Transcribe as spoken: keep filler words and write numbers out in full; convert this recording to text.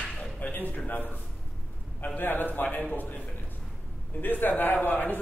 an integer number. And then I let my n goes to infinite. In this sense, I have a, I need to